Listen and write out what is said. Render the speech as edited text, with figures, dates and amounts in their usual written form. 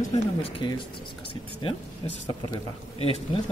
Es nada más que estos casitas, ¿ya? Esto está por debajo. Esto no es.